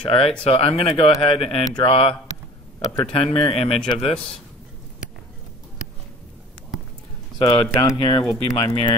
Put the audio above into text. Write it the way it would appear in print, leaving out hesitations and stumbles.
All right, so I'm going to go ahead and draw a pretend mirror image of this. So down here will be my mirror.